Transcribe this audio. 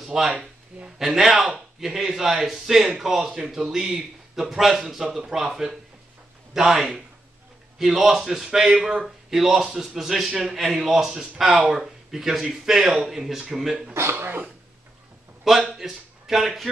Life. Yeah. And now Gehazi's sin caused him to leave the presence of the prophet, dying. He lost his favor, he lost his position, and he lost his power because he failed in his commitment. Right. But it's kind of curious.